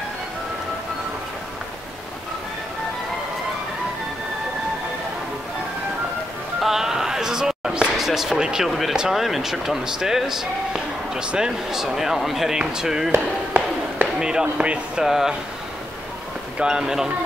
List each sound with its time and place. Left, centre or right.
6.6 s a sound: centre
8.0 s speech: centre
13.5 s a sound: right
14.2 s speech: centre
15.0 s speech: centre
16.5 s speech: centre